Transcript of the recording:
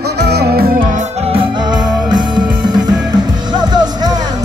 Oh, oh, oh, oh. Clap those hands.